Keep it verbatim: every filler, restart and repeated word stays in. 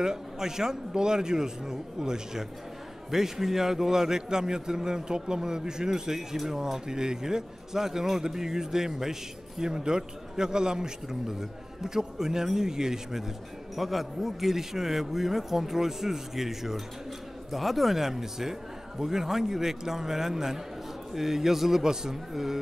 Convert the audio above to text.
Aşan dolar cirosuna ulaşacak. beş milyar dolar reklam yatırımlarının toplamını düşünürsek iki bin on altı ile ilgili zaten orada bir yüzde yirmi beş, yirmi dört yakalanmış durumdadır. Bu çok önemli bir gelişmedir. Fakat bu gelişme ve büyüme kontrolsüz gelişiyor. Daha da önemlisi bugün hangi reklam verenle, e, yazılı basın, e,